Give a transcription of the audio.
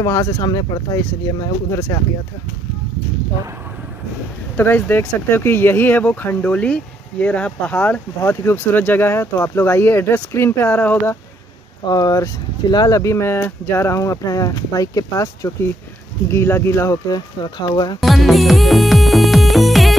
वहाँ से सामने पड़ता है, इसलिए मैं उधर से आ गया था। तो गाइस देख सकते हो कि यही है वो खंडोली, ये रहा पहाड़, बहुत ही खूबसूरत जगह है। तो आप लोग आइए, एड्रेस स्क्रीन पे आ रहा होगा। और फ़िलहाल अभी मैं जा रहा हूँ अपने बाइक के पास, जो कि गीला गीला होके रखा हुआ है।